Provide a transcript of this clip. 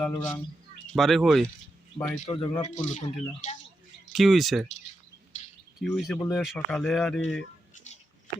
লালুরাং। বাড়ি কই? বাড়ি তো জগন্নাথপুর নতুন টিলা। কি হয়েছে? কি হয়েছে বলে সকালে আর।